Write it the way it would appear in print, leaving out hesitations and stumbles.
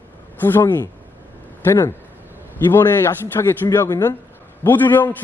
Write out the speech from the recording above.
구성이 되는 이번에 야심차게 준비하고 있는 모듈형.